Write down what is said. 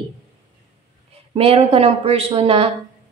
Meron ka ng person na